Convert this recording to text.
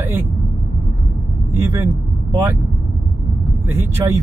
Even back the HIV.